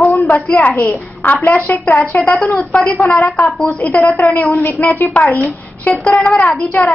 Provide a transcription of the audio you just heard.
होऊन बसले आहे. आपल्या क्षेत्रात शेतातून उत्पादित होणारा कापूस इतरत्र नेऊन विकण्याची पाळी शेतकऱ्यांवर आधीच्या.